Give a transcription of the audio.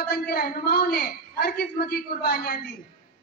वतन के रहनुमाओं ने हर किस्म की कुर्बानियां दी।